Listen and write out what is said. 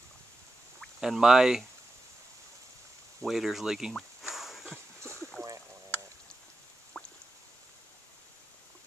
And my wader's leaking.